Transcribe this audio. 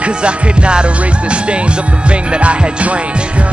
Cause I could not erase the stains of the vein that I had drained.